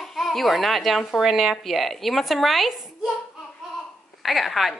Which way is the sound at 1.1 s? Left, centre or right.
Centre.